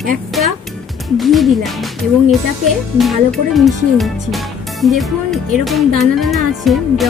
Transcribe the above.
1 cup ঘি দিলাম এবং এটাকে ভালো করে মিশিয়ে নিচ্ছি। দেখুন এরকম দানা দানা আছে।